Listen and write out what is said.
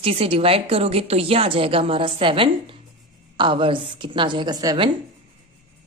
से डिवाइड करोगे तो ये आ जाएगा हमारा 7 आवर्स। कितना आ जाएगा? 7।